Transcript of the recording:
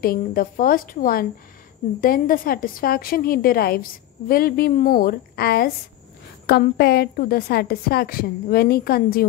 The first one, then the satisfaction he derives will be more as compared to the satisfaction when he consumes.